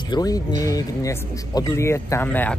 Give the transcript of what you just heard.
Druhý dník, dnes už odlietame.